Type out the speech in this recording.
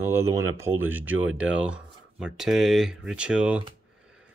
The other one I pulled is Jo Adell. Marte, Rich Hill.